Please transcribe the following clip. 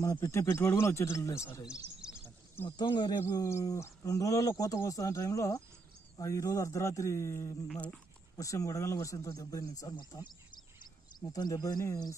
మనం పెట్టే పెట్టుబడి కూడా వచ్చేటట్లు లేదు సార్. ఇది మొత్తం రేపు 2 రోజుల్లో కోత కోస్తున్న టైంలో ఈరోజు అర్ధరాత్రి వర్షం, వడగళ్ళ వర్షంతో దెబ్బతింది సార్. మొత్తం దెబ్బతిని.